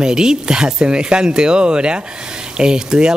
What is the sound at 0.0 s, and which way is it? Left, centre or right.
Speech, centre.